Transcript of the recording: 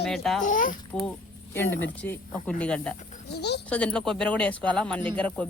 టమాటా, ఉప్పు, ఎండుమిర్చి, ఒక ఉల్లిగడ్డ. సో దీంట్లో కొబ్బరి కూడా వేసుకోవాలా. మన దగ్గర కొబ్బరి.